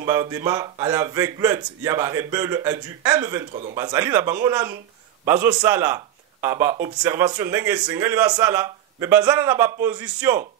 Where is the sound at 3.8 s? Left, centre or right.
Centre.